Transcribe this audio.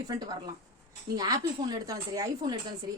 Different வரலாம். நீங்கள் apple ஃபோனில் எடுத்தாலும் சரி, ஐஃபோனில் எடுத்தாலும் சரி.